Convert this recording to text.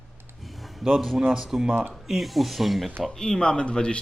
Do 12 ma i usuńmy to. I mamy 20.